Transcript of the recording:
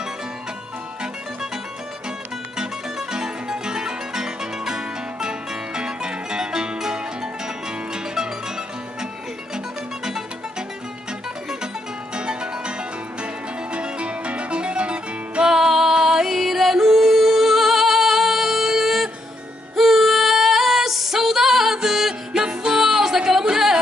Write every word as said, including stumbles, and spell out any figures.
Paira no ar a saudade na voz daquela mulher.